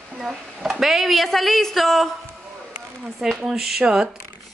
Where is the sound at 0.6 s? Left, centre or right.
Centre.